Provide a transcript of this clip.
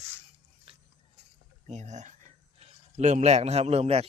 นี่นะ เริ่มแรกนะครับ เริ่มแรก